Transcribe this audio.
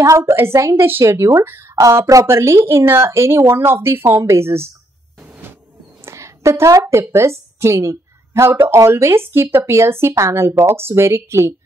Have to assign the schedule properly in any one of the Formbases. The third tip is cleaning. You have to always keep the PLC panel box very clean.